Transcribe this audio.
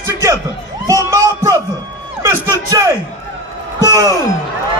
Together for my brother, Mr. J. Boog.